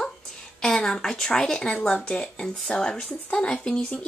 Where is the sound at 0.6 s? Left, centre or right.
Centre.